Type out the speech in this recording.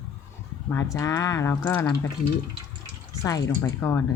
มาจ้าเราก็นำกะทิ ใส่ลงไปก่อนเลย